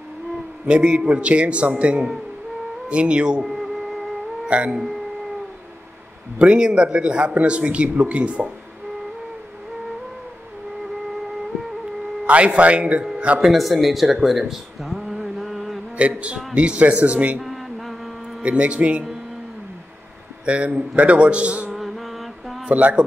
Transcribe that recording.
Maybe it will change something in you and bring in that little happiness we keep looking for. I find happiness in nature aquariums. It de-stresses me. It makes me, in better words, for lack of